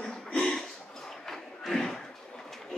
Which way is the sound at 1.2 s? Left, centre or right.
Centre.